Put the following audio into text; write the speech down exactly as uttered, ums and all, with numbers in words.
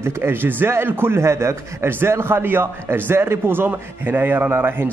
لك أجزاء الكل هذاك، أجزاء الخلية، أجزاء الريبوزوم. هنايا رانا رايحين.